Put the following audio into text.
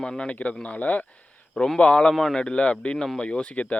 மண் அணைக்கிறதுனால ரொம்ப ஆழமாக நடல அப்படின்னு நம்ம யோசிக்க.